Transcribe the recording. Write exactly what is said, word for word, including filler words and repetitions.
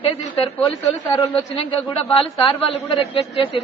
చేసిర్రు sir. Police వాళ్ళు sir వాళ్ళు వచ్చినాక కూడా వాళ్ళు సార్ వాళ్ళు కూడా రిక్వెస్ట్ చేసిర్రు.